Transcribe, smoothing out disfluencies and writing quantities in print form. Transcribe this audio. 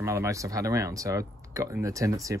From other motors I've had around, so I've got in the tendency of